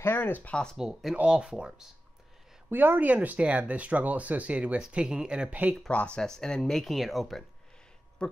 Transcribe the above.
As possible in all forms. We already understand the struggle associated with taking an opaque process and then making it open.